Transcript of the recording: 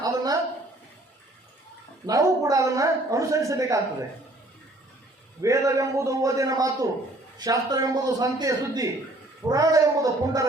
ಅದನ್ನ ನಾವು ಕೂಡ ಅದನ್ನ ಅನುಸರಿಸಬೇಕಾಗ್ತದೆ. ವೇದವೆಂಬುದು ಓದಿನ ಮಾತು, ಶಾಸ್ತ್ರವೆಂಬುದು ಸಂತೆಯ ಸುದ್ದಿ, ಪುರಾಣ ಎಂಬುದು ಪುಂಡರ.